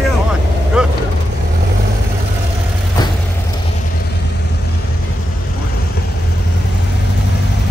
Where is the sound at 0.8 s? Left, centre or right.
Centre.